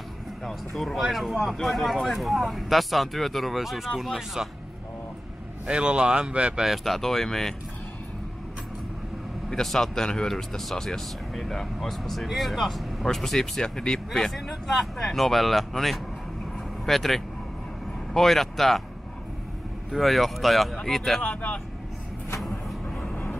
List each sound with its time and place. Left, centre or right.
0.4 s speech: centre
5.7 s speech: centre
6.6 s speech: centre
9.5 s speech: centre
19.9 s speech: centre
21.2 s speech: left
22.4 s vehicle: centre